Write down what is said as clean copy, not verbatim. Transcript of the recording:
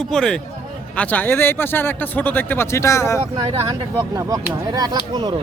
উপরে। আচ্ছা, এদের এই পাশে আর একটা ছোট দেখতে পাচ্ছি, এটা বকনা, এটা 100 বকনা, বকনা, এটা 1,15,000।